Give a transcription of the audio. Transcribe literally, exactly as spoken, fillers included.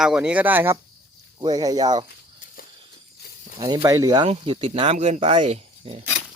าวกว่านี้ก็ได้ครับ กล้วยไข่ยาว อันนี้ใบเหลืองอยู่ติดน้ำเกินไปนี่